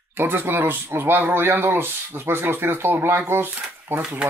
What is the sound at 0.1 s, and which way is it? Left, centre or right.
Speech, right.